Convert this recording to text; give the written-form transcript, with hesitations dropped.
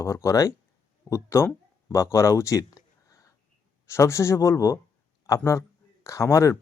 ব্যবহার করাই উত্তম বা করা উচিত। সবশেষে বলবো, আপনার খামারের।